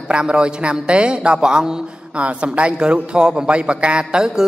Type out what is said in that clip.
500ឆ្នាំទេ ដល់ព្រះអង្គសម្ដែងគរុធម៌8ប្រការទៅគឺ។